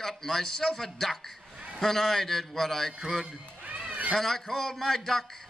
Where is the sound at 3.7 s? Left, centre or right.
Right.